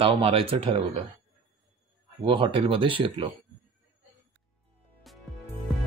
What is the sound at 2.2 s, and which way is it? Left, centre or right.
Speech, centre.